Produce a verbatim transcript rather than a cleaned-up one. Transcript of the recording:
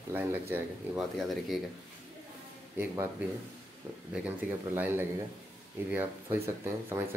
Line लग जाएगा, ये बात याद रखिएगा। एक बात भी है, वैकेंसी के ऊपर लाइन लगेगा, ये भी आप सोच सकते हैं, समझ सकते हैं।